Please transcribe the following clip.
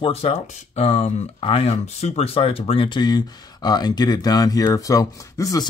Works out. I am super excited to bring it to you and get it done here. So this is a